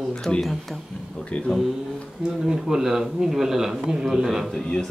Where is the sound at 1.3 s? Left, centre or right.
Left.